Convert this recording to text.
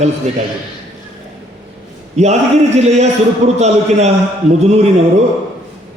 ಸಲ್ಲಿಸಬೇಕಾಗಿದೆ. ಯಾದಗಿರಿ ಜಿಲ್ಲೆಯ ಸುರಪುರ ತಾಲೂಕಿನ ಮುದನೂರಿನವರು.